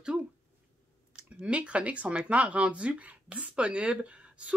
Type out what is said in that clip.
Tout. Mes chroniques sont maintenant rendues disponibles sous